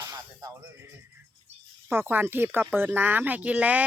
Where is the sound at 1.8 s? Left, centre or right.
Right.